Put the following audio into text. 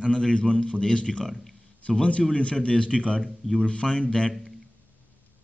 Another is one for the SD card. So once you will insert the SD card, you will find that